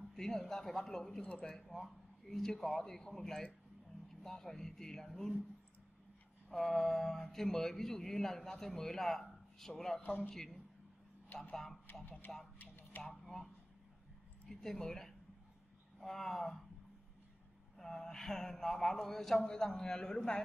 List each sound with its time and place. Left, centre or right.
0.1 s speech: centre
6.5 s speech: centre
10.0 s speech: left
10.3 s speech: centre
12.5 s a sound: left
13.0 s speech: centre
14.5 s speech: centre
17.7 s speech: centre